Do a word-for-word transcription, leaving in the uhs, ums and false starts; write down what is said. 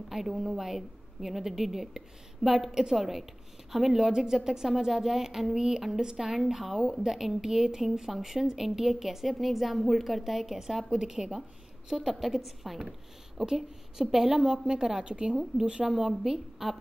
I don't know why you know they did it, but it's all right. हमें logic जब तक समझ आ जाए and we understand how the N T A thing functions, N T A कैसे अपने exam hold करता है, कैसा आपको दिखेगा, सो तब तक it's fine. Okay, सो पहला मॉक मैं करा चुकी हूँ, दूसरा मॉक भी आप।